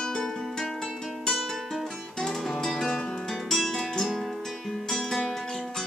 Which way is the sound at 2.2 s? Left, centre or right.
Centre.